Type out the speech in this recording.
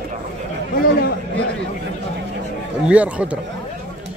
لا لا. ميار خضرة.